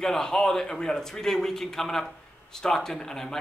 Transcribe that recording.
Got a holiday, we got a 3-day weekend coming up, Stockton, and I might.